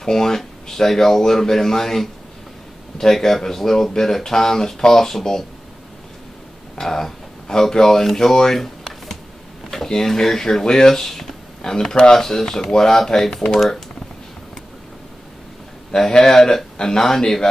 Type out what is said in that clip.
Point, save y'all a little bit of money, and take up as little bit of time as possible. I hope y'all enjoyed. Again, here's your list and the prices of what I paid for it. They had a 90